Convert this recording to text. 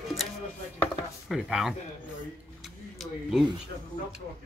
Maybe a pound. Lose.